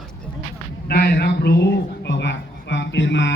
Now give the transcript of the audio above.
ได้รับรู้ประวัติความเป็นมา